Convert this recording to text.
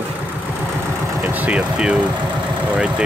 You can see a few right there.